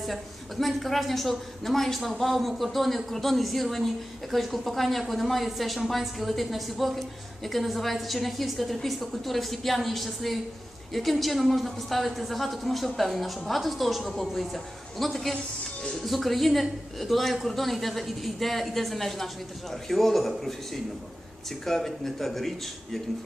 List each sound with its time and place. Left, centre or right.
0.0 s a woman's voice: centre
15.3 s music: centre
16.0 s a woman's voice: centre